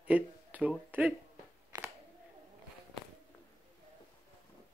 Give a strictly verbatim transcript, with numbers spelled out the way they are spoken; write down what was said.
Ett, två, tre.